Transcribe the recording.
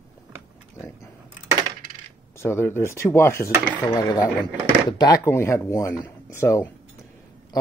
Right. So there's two washers that just fell out of that one. The back only had one. So.